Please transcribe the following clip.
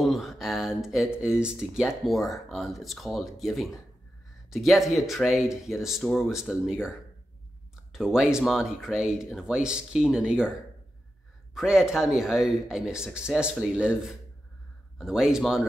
And it is to get more, and it's called Giving. To get he had tried, yet his store was still meagre. To a wise man he cried, in a voice keen and eager, "Pray tell me how I may successfully live." And the wise man